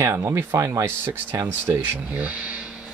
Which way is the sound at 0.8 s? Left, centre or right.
Right.